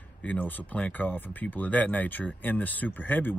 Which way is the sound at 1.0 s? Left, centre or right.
Left.